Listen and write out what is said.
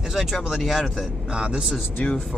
His only trouble that he had with it. This is due for.